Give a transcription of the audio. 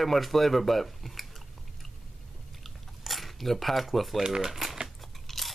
Much flavor, but they're packed with flavor.